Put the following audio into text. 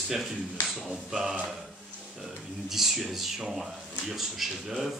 J'espère qu'ils ne seront pas une dissuasion à lire ce chef-d'œuvre.